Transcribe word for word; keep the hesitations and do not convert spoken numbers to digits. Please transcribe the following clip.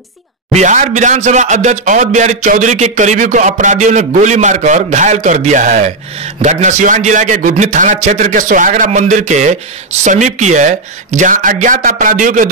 बिहार विधानसभा अध्यक्ष अवध बिहारी चौधरी के करीबी को अपराधियों ने गोली मारकर घायल कर दिया है। घटना सिवान जिला के गुठनी थाना क्षेत्र के सुहागरा मंदिर के समीप की है, जहां अज्ञात अपराधियों के।